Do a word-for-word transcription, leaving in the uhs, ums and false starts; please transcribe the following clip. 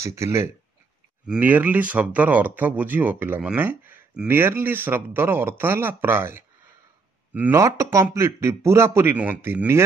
ଆସିଥିଲେ। ନିୟରଲି ଶବ୍ଦର ଅର୍ଥ ବୁଝିବ ପିଲାମାନେ। ନିୟରଲି ଶବ୍ଦର ଅର୍ଥ ହେଲା ପ୍ରାୟ, not completely, ପୁରାପୁରି ନୁହନ୍ତି। ନିୟର।